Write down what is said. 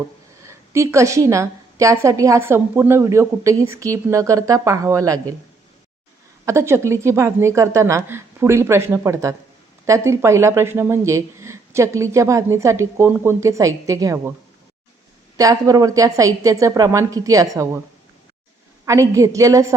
ती कशी ना, त्यासाठी हा संपूर्ण व्हिडिओ कुठेही स्किप न करता पाहावा लागेल. आता चकलीची भाजणी करताना पुढील प्रश्न पडतात. त्यातील पहिला प्रश्न म्हणजे चकलीच्या भाजणीसाठी कोणकोणते साहित्य घ्यावं, त्याचबरोबर त्या साहित्याचं प्रमाण किती असावं आणि घेतलेलं.